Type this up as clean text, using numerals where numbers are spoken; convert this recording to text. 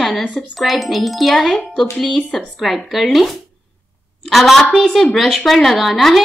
Channel subscribe नहीं किया है तो प्लीज़ सब्सक्राइब कर लें। अब आपने इसे ब्रश पर लगाना है।